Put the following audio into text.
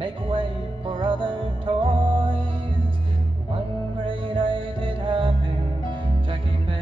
Make way for other toys. One gray night it happened, Jackie.